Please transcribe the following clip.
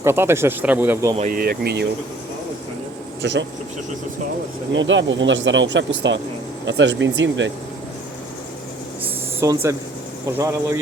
Катати ще ж треба буде вдома її, як мінімум. Щось осталося, ні? Чи що? Щоб ще щось осталося. Ну да, бо вона ж зараз взагалі пуста. А це ж бензин, блядь. Сонце пожарило.